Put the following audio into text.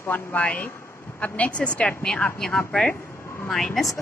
Upon y। अब next step में आप यहाँ पर माइनस को।